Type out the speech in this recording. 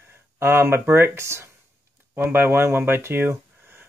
My bricks, 1x1, 1x2.